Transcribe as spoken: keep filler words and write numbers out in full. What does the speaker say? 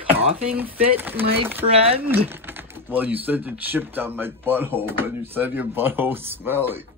Coughing fit, my friend? Well, you said to chip down my butthole when you said your butthole was smelly.